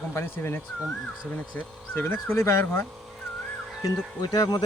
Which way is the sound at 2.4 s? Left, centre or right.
Left.